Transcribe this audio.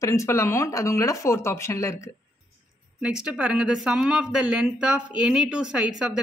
Principal amount. அது உங்களோட fourth ஆப்ஷனில் இருக்குது. நெக்ஸ்ட்டு பாருங்கள், the sum of the length of any two sides of the